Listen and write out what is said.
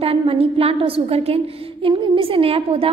Money plant और sugar cane, इनमें से नया पौधा।